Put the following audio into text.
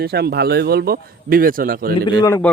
জিনিস আমি ভালোই বলবো, বিবেচনা করে নেবে। নিপিলগুলো অনেক বড়।